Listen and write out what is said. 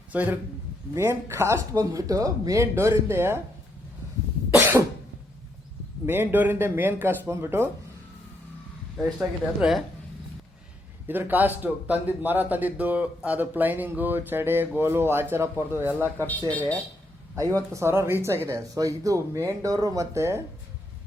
So ಇದ್ರ main cost ಬಂದ್ಬಿಟ್ಟು, main ಡೋರಿಂದ main cost ಬಂದ್ಬಿಟ್ಟು ಎಷ್ಟಾಗಿದೆ ಅಂದರೆ, ಇದ್ರ ಕಾಸ್ಟು ತಂದಿದ್ದು, ಮರ ತಂದಿದ್ದು, ಅದು ಪ್ಲೈನಿಂಗು, ಚಡೆ, ಗೋಲು, ಆಚಾರಪ್ಪರ್ದು ಎಲ್ಲ ಖರ್ಚು ಸೇರಿ 50,000 ರೀಚ್ ಆಗಿದೆ. ಸೊ ಇದು ಮೇನ್ ಡೋರು ಮತ್ತು.